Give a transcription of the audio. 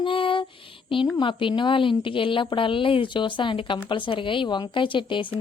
నేను మా పిన్ని వాళ్ళ ఇంటికి వెళ్ళినప్పుడల్లా ఇది చూస్తానండి కంపల్సరీగా. ఈ వంకాయ చెట్టు వేసింది.